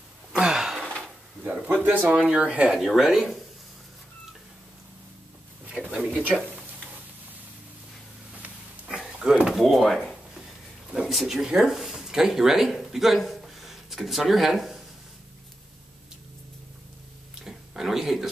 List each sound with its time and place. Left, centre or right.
0.3 s gasp: centre
1.9 s speech: right
2.8 s speech: centre
5.9 s speech: centre
8.8 s a sound: centre
9.2 s a sound: centre
9.5 s drawer open or close: centre
10.9 s speech: centre
17.4 s a sound: centre